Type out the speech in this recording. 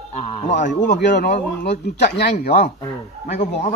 À. Nó úp vào kia rồi nó chạy nhanh, hiểu không? Ừ. Mày có vó.